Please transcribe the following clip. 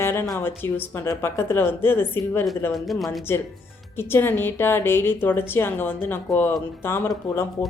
மேலே நான் வச்சு யூஸ் பண்ணுறேன். பக்கத்தில் வந்து அந்த சில்வர் இதில் வந்து மஞ்சள். கிச்சனை நீட்டாக டெய்லி தொடச்சி அங்கே வந்து நான் தாமரைப்பூலாம் போட்டு.